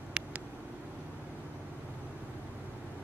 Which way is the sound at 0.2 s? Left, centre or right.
Right.